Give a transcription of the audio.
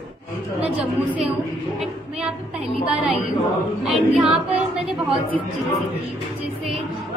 मैं जम्मू से हूँ एंड मैं यहाँ पे पहली बार आई हूँ एंड यहाँ पर मैंने बहुत सी चीज़ें सीखी, जैसे।